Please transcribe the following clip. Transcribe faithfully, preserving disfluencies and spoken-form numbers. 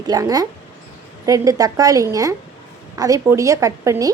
ரெண்டு தக்காளிங்க, அதை பொடியாக கட் பண்ணி.